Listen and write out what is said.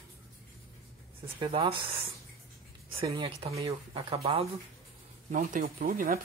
Esses pedaços. O selinho aqui tá meio acabado. Não tem o plug, né?